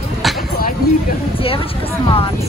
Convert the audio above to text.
Прохладненько. Девочка с Марса.